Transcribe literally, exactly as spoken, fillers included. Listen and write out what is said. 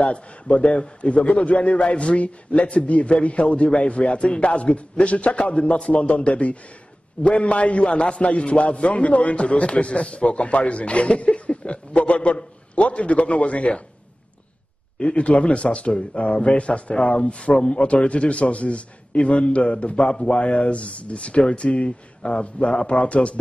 That. But then, if you're going to do any rivalry, let it be a very healthy rivalry. I think mm. that's good. They should check out the North London derby when Man U and Arsenal used to have. Don't be know, going to those places for comparison. Yeah? but, but, but what if the governor wasn't here? It, it will have been a sad story. Um, Very sad story. Um, from authoritative sources, even the, the barbed wires, the security uh, apparatus.